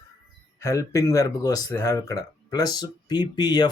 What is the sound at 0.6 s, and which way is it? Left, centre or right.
Speech, centre.